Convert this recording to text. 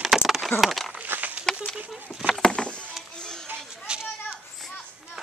And then you end it. No.